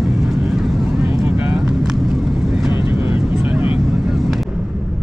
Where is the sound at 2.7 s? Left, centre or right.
Right.